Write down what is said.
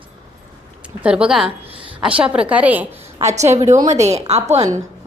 तर बघा, अशा प्रकारे आजच्या व्हिडिओमध्ये आपण.